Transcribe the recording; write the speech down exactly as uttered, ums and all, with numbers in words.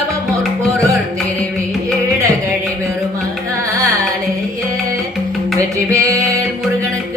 முற்பொருள் திருவேடகழி பெருமாளே. வெற்றிவேல் முருகனுக்கு.